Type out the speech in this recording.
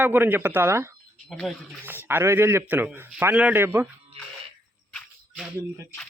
గురించి చెప్తాదా? 65,000 చెప్తున్నావు. Final rate చెప్పు.